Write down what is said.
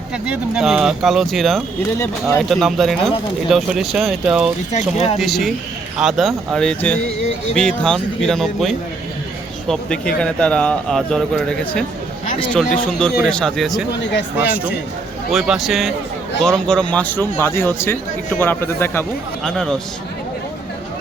কালো জিরা, এটার নাম জানি না, এটাও সরিষা, এটাও সম্ভবত তিসি, আদা, আর এই যে বি ধান 92, সব দেখে এখানে তারা জড়ো করে রেখেছে। স্টলটি সুন্দর করে সাজিয়েছে। মাশরুম ওই পাশে গরম গরম মাশরুম ভাজি হচ্ছে, একটু পর আপনাদের দেখাবো। আনারস।